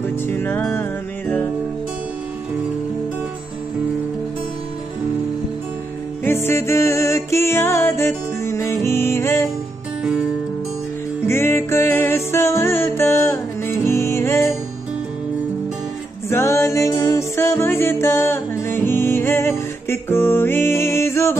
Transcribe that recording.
कुछ ना मिला। इस दिल की आदत नहीं है, गिर कर संभलता नहीं है, जालिम समझता नहीं है कि कोई।